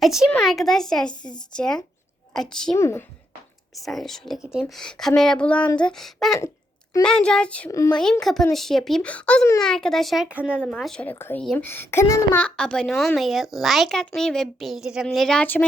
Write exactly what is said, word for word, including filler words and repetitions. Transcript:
Açayım mı arkadaşlar sizce? Açayım mı? Bir saniye şöyle gideyim. Kamera bulandı. Ben bence açmayayım, kapanışı yapayım. O zaman arkadaşlar kanalıma şöyle koyayım. Kanalıma abone olmayı, like atmayı ve bildirimleri açmayı.